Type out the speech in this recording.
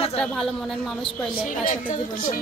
একটা ভালো মনের মানুষ পাইলে তার সাথে জীবন।